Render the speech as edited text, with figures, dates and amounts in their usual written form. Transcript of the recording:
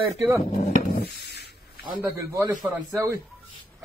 كده. عندك الفوال الفرنساوي.